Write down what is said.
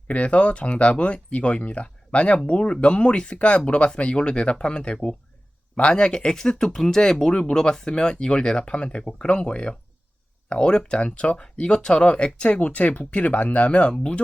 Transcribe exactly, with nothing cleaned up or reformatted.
그래서 정답은 이거입니다. 만약 몰, 몇 몰 있을까 물어봤으면 이걸로 대답하면 되고, 만약에 엑스 투 분자의 몰을 물어봤으면 이걸 대답하면 되고, 그런 거예요. 자, 어렵지 않죠? 이것처럼 액체 고체의 부피를 만나면 무조건